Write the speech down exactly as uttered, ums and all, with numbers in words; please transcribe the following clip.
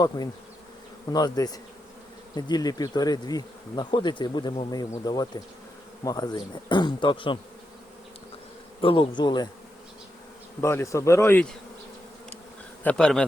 Так він у нас десь неділі півтори-дві знаходиться, і будемо ми йому давати магазини. Так що пилок бджоли далі собирають. Тепер ми